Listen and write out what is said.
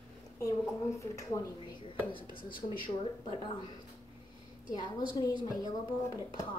And we're going for 20 right here in this episode. It's gonna be short, but yeah, I was gonna use my yellow ball, but it popped.